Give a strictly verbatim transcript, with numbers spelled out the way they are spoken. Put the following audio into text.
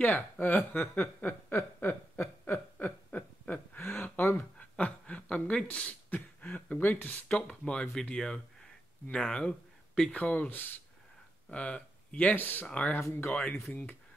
Yeah, uh, I'm I'm going to I'm going to stop my video now because uh, yes, I haven't got anything.